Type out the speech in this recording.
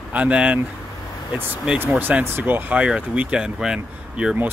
And then it makes more sense to go higher at the weekend when you're most